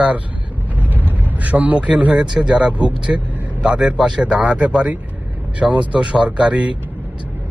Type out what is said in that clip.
সম্মুখীন হয়েছে, যারা ভুগছে তাদের পাশে দাঁড়াতে পারি। সমস্ত সরকারি।